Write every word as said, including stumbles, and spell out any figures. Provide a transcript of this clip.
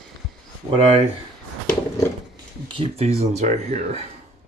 What I keep these ones right here.